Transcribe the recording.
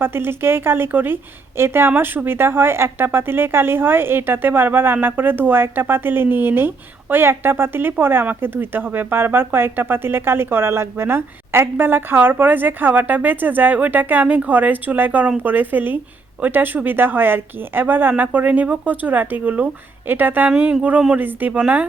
পাতিলকেই কালি করি, এতে আমার সুবিধা হয়, একটা পাতিলে কালি হয়, এটাতে বারবার রান্না করে ধোয়া একটা পাতিলে নিয়ে নেই, ওই একটা পাতিলই পরে আমাকে ধুইতে হবে, বারবার কয়েকটা পাতিলে কালি করা লাগবে না। একবেলা খাওয়ার পরে যে খাবারটা বেঁচে যায় ওইটাকে আমি ঘরের চুলায় গরম করে ফেলি, ওইটা সুবিধা হয় আর কি। এবার রান্না করে নিব কচুর আটিগুলো। এটাতে আমি গুঁড়ো মরিচ দিব না।